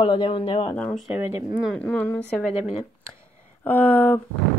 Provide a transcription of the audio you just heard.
De undeva, dar nu se vede, nu se vede bine.